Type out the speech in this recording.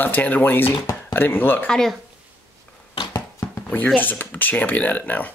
Left-handed one easy. I didn't even look. I do. Well, you're just a champion at it now.